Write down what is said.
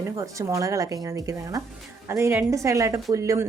കുറച്ച് മുളകളൊക്കെ ഇങ്ങനെ നിൽക്കുന്നത് കാണാം. അത് ഈ രണ്ട് സൈഡിലായിട്ട് പുല്ലും.